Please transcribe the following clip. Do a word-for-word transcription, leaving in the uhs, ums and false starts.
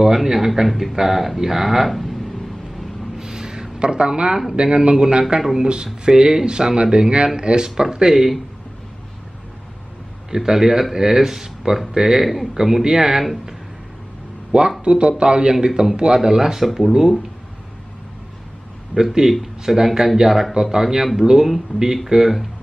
Yang akan kita lihat. Pertama, dengan menggunakan rumus V sama dengan S per T. Kita lihat S per T, kemudian waktu total yang ditempuh adalah sepuluh detik, sedangkan jarak totalnya belum diketahui.